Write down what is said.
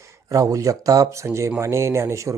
Rahul Jagtap, Sanjay Mane, Dnyaneshwar.